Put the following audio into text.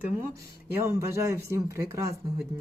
Тому я вам бажаю всім прекрасного дня.